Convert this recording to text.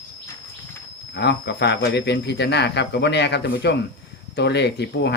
เอาก็ฝากไว้ไปเป็นพิจารณาครับ ก็บ่แน่ครับท่านผู้ชม ตัวเลขที่ปู่